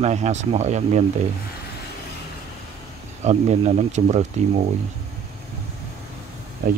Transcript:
នេហាស្មោះអីអត់មានទេអត់មានអានឹងជំរើសទី1។